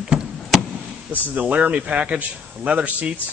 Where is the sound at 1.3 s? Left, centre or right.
Right.